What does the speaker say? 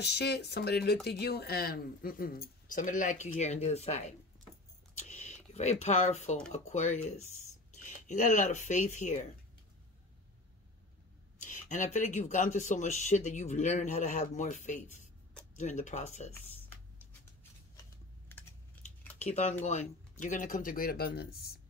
Shit, somebody looked at you and somebody like you here on the other side. You're very powerful, Aquarius. You got a lot of faith here. And I feel like you've gone through so much shit that you've learned how to have more faith during the process. Keep on going. You're going to come to great abundance.